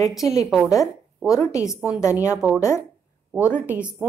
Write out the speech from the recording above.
Red chilli powder, 1 teaspoon தனியா powder, 1 teaspoon.